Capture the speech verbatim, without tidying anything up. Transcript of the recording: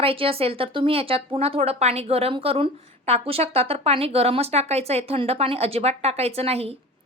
करायची असेल तर तुम्ही याच्यात पुन्हा थोडं पाणी गरम करून टाकू शकता. तर पाणी गरमच टाकायचं आहे, थंड पाणी अजिबात टाकायचं नाही.